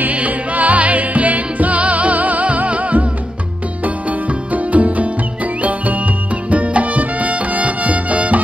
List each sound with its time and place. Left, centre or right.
0.0 s music: right
4.5 s music: right